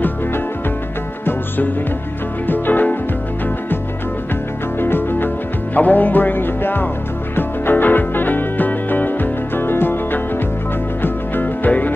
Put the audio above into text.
No siree. I won't bring you down.